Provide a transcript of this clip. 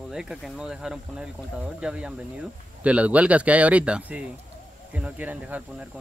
Codeca, que no dejaron poner el contador, ya habían venido. ¿De las huelgas que hay ahorita? Sí, que no quieren dejar poner contador.